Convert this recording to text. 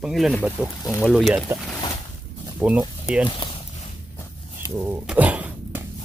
Pang ilan na ba to? Pang walo yata. Puno. Yan. So,